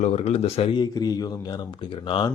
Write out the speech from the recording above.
உள்ளவர்கள் இந்த சரியை கிரியை யோகம் ஞானம் அப்படிங்கிற 4